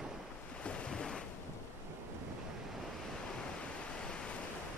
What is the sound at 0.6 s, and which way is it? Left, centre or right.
Waves, centre.